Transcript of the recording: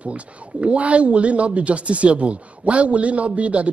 Why will it not be justiciable? Why will it not be that the